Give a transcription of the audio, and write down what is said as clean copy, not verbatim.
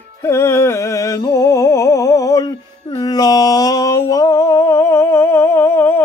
해놀라와.